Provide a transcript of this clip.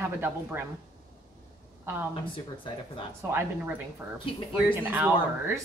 Have a double brim. I'm super excited for that. So I've been ribbing for Keep my ears freaking hours.